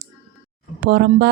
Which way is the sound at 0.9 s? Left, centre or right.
Right.